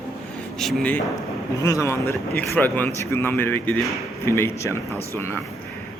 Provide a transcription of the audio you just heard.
Şimdi uzun zamandır ilk fragmanı çıktığından beri beklediğim filme gideceğim az sonra.